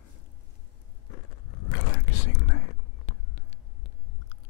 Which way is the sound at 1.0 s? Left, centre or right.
Left.